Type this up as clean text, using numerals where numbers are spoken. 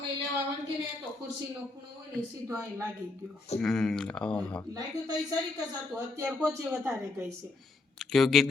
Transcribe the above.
લેવા વળગીને તો ખુરશીનો ખૂણો હોય ને ઈ સીધો અહીં લાગી ગયો. ઓહો. લાગ્યું તો એ જરીક જ હતું, અત્યારે હોજી વધારે ગઈ છે. કયું ગીત?